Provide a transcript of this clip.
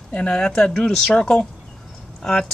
And after I drew the circle, I